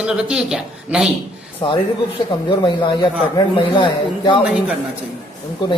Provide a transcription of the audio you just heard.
रहती है क्या? नहीं। शारीरिक रूप से कमजोर महिलाएं या प्रेग्नेंट महिलाएं हैं, क्या नहीं करना चाहिए उनको?